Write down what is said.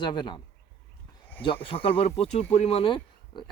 যাবে না। সকালবেলা প্রচুর পরিমাণে।